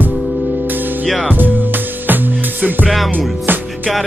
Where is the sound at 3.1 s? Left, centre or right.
Right.